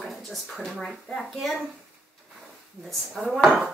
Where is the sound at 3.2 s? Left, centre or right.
Centre.